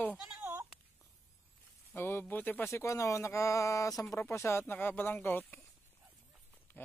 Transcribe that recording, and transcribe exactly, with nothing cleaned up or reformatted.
Oh, buti pa si Kuano, nakasambra pa siya at nakabalanggot.